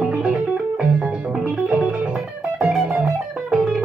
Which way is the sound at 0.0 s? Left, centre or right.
Centre.